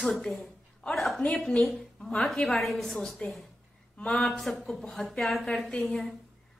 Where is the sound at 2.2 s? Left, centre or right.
Centre.